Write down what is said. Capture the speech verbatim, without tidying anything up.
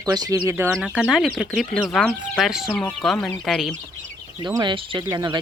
Також є відео на каналі, прикріплю вам в першому коментарі. Думаю, що для новачків.